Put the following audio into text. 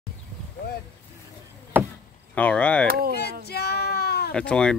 Go ahead. All right. Oh, good job. That's only